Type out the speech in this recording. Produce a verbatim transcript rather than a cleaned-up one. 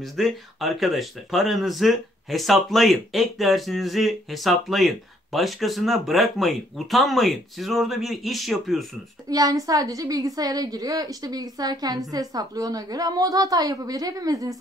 Arkadaşlar, paranızı hesaplayın. Ek dersinizi hesaplayın. Başkasına bırakmayın. Utanmayın. Siz orada bir iş yapıyorsunuz. Yani sadece bilgisayara giriyor. İşte bilgisayar kendisi hesaplıyor ona göre. Ama o da hata yapabilir. Hepimiz insan.